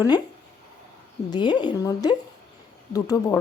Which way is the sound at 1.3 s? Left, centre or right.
Centre.